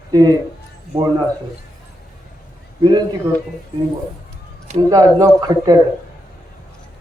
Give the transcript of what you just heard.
ते बोलणं असेल. विनंती करतो, तुम्ही बोला. त्यांचं आडनाव खट्टर आहे.